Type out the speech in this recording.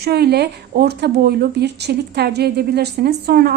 Şöyle orta boylu bir çelik tercih edebilirsiniz. Sonra